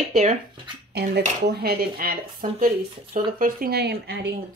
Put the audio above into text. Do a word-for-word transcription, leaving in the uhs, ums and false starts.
Right there. And let's go ahead and add some goodies. So the first thing I am adding